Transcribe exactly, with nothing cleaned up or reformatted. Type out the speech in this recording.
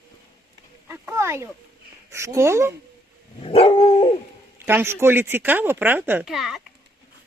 А Колю? В школу? Там в школі цікаво, правда? Так.